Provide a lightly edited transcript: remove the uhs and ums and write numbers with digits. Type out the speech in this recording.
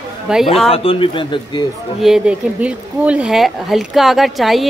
भाई आप खातून भी पहन सकती है इसको। ये देखें बिल्कुल है हल्का, अगर चाहिए।